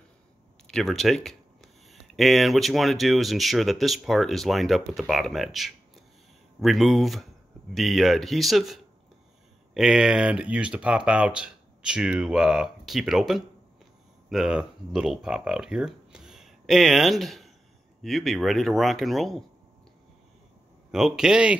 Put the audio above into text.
give or take. And what you want to do is ensure that this part is lined up with the bottom edge. Remove the adhesive and use the pop out to keep it open. The little pop out here. And you'll be ready to rock and roll. Okay.